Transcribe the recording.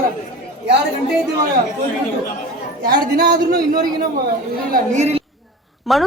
2 ಗಂಟೆ ಐತಿ ಇವಾಗ ಕೂತ್ಬಿಟ್ಟು. 2 ದಿನ ಆದ್ರೂ ಇನ್ನೋರಿಗಿನ ಇಲ್ಲ ನೀರಿಲ್ಲ.